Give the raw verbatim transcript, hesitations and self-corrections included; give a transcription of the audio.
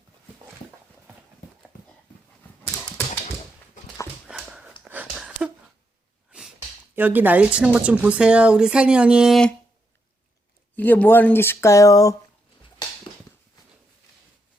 여기 난리치는 것 좀 보세요. 우리 산이 형이. 이게 뭐 하는 짓일까요?